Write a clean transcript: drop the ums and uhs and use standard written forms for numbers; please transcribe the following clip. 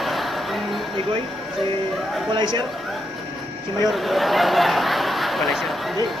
Yung Igoy, si Equalizer, si Mayor. Equalizer. Hindi.